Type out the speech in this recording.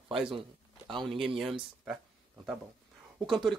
Faz um Ninguém Me Ames, tá? Então tá bom. O cantor e